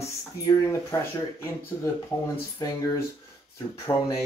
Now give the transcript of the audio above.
Steering the pressure into the opponent's fingers through pronation.